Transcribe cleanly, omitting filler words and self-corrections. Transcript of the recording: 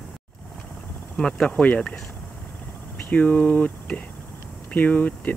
またホヤです。ピューって、ピューって。